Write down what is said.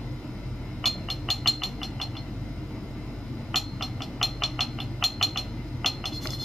(no speech)